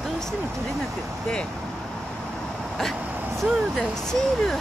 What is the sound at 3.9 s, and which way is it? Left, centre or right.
Speech, centre.